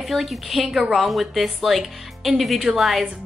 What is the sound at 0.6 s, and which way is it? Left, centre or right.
Speech, centre.